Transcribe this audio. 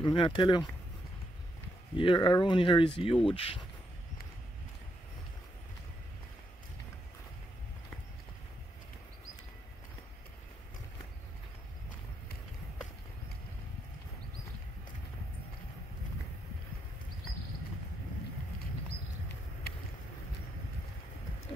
I tell you, here around here is huge.